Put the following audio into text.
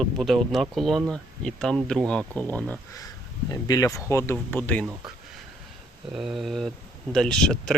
Тут буде одна колона і там друга колона біля входу в будинок. Далі три.